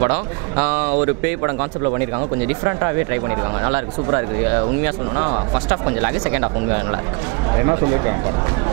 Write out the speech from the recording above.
படம் ஒரு பேய் படம் கான்செப்ட்டில் பண்ணியிருக்காங்க. கொஞ்சம் டிஃப்ரெண்ட்டாகவே ட்ரை பண்ணியிருக்காங்க. நல்லா இருக்குது, சூப்பராக இருக்குது. உண்மையாக சொல்லணும்னா ஃபஸ்ட் ஹாஃப் கொஞ்சம் lag, second half உண்மையாக நல்லா இருக்குது. என்ன சொல்லியிருக்காங்க படம்?